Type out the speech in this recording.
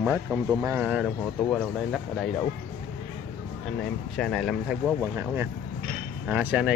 Mết không tua má, đồng hồ tua đầu đây rất là đầy đủ. Anh em xe này làm thấy quá hoàn hảo nha. Xe này.